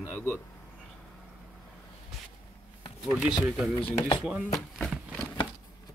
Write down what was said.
I got for this rig I'm using this one.